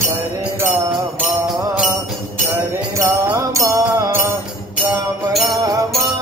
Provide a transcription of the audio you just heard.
Hare Rama Hare Rama Rama Rama.